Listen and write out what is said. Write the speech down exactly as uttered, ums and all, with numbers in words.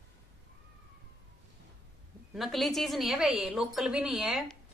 नकली चीज नहीं है भाई, ये लोकल भी नहीं है।